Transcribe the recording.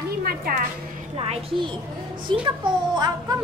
นี่มาจากหลายที่สิงคโปร์เอาก็